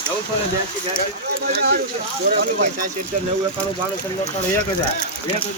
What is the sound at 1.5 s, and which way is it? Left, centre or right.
Speech, right.